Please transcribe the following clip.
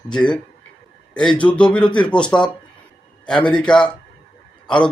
যে এই যুদ্ধবিরতির প্রস্তাব আমেরিকা আরও।